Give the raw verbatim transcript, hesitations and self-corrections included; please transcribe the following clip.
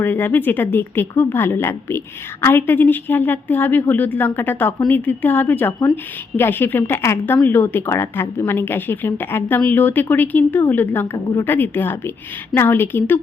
যাবে, যেটা দেখতে খুব ভালো লাগবে। আরেকটা জিনিস খেয়াল রাখতে হবে, হলুদ লঙ্কাটা তখনই দিতে হবে যখন গ্যাসের ফ্লেমটা একদম লোতে করা থাকবে, মানে গ্যাসের ফ্লেমটা একদম লোতে করে কিন্তু হলুদ লঙ্কা গুঁড়োটা দিতে হবে, না হলে কিন্তু।